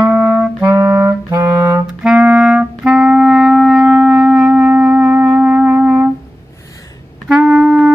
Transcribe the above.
(no speech)